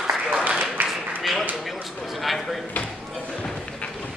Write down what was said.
Wheeler, the Wheeler School is in ninth grade.